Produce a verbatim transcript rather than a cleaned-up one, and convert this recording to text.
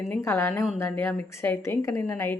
ఇంకా అలానే ఉందండి ఆ మిక్సీ అయితే. ఇంకా నిన్న నైట్.